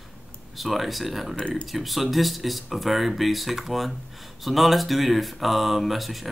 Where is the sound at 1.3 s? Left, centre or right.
Left.